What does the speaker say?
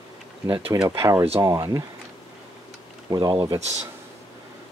Netduino powers on with all of its